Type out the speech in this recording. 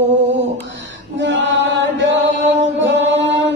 Nga daghan.